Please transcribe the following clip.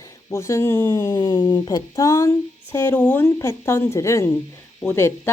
무슨 패턴? 새로운 패턴들은 뭐 됐다?